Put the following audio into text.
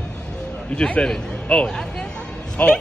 You just said it. Oh. Oh.